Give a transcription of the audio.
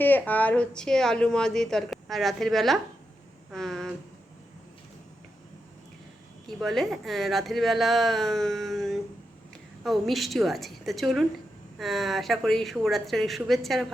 আর হচ্ছে আলু মাছ দিয়ে তরকারি। আর রাতের বেলা কি বলে, রাতের বেলা ও মিষ্টিও আছে। তো চলুন, আশা করি শুভরাত্রির শুভেচ্ছা।